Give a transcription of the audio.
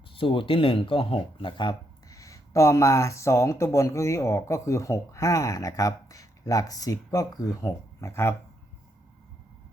สูตรที่ 1 ก็ 6 นะครับ ต่อมา 2 ตัวบนก็ที่ออกก็คือ 6 5 นะครับ หลัก 10 ก็คือ 6 นะครับ